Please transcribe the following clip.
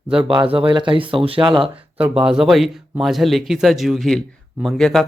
जर बाजाबाईला काही संशय आला तर बाजाबाई माझ्या लेकीचा जीव घेईल. मंग्या.